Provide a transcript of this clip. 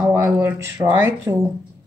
Now I will try to